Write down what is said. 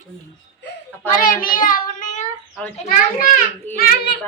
మరి మీద ఉన్నాయి కదా.